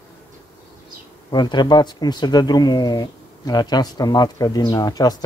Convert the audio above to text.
Vă întrebați cum se dă drumul la această matcă din această